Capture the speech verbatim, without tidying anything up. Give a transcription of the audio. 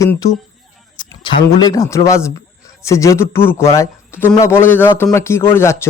কিন্তু Changu lake Nathula pass সে যেহেতু tour করায়, তো তোমরা বলো যে দাদা, তোমরা কী করে যাচ্ছ?